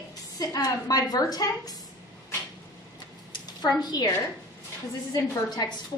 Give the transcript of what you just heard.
My vertex from here, because this is in vertex